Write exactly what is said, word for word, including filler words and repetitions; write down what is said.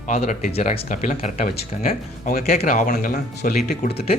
ஆதார் அட்டை ஜெராக்ஸ் காப்பிலாம் கரெக்டாக வச்சுக்கோங்க. அவங்க கேட்குற ஆவணங்கள்லாம் சொல்லிவிட்டு கொடுத்துட்டு.